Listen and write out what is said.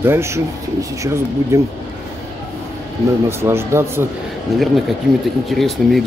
Дальше и сейчас будем наслаждаться, наверное, какими-то интересными.